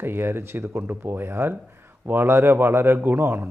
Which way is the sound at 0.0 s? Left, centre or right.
Right.